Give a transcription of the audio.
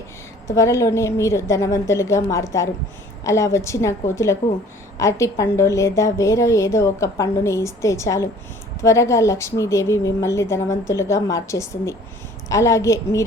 త్వరలోనే మీరు ధనవంతులుగా మారుతారు. అలా వచ్చిన కోతులకు అరటి పండు లేదా వేరే ఏదో ఒక పండుని ఇస్తే చాలు, త్వరగా లక్ష్మీదేవి మిమ్మల్ని ధనవంతులుగా మార్చేస్తుంది. అలాగే మీరు.